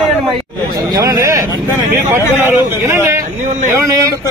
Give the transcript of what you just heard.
ఏమండి మీరు పట్టుకున్నారు, వినండి. ఏమండి?